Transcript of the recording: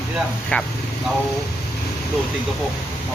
เครื่อง ครับ เรา ดูดสิ่งสกปรก